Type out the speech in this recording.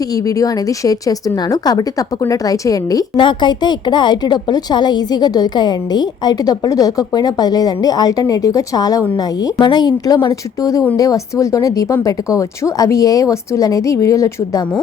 ఈ వీడియో అనేది షేర్ చేస్తున్నాను కాబట్టి తప్పకుండా ట్రై చేయండి. నాకైతే ఇక్కడ అరటి డొప్పలు చాలా ఈజీగా దొరికాయండి. అరటి డొప్పలు దొరకకపోయినా పర్లేదండి, ఆల్టర్నేటివ్ గా చాలా ఉన్నాయి. మన ఇంట్లో మన చుట్టూరు ఉండే వస్తువులతోనే దీపం పెట్టుకోవచ్చు. అవి ఏ ఏ వస్తువులు అనేది ఈ వీడియోలో చూద్దాము.